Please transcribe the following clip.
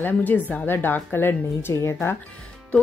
मुझे ज़्यादा dark colour नहीं चाहिए था। तो।